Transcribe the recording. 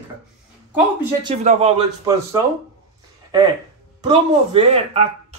Qual o objetivo da válvula de expansão? É promover a